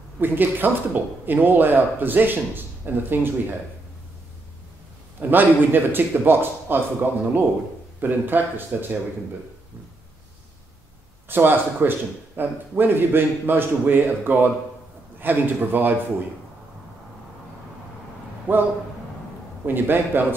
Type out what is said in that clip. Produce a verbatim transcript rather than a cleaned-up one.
We can get comfortable in all our possessions and the things we have. And maybe we'd never tick the box, I've forgotten the Lord, but in practice that's how we can be. So I ask the question, um, when have you been most aware of God having to provide for you? Well, when your bank balance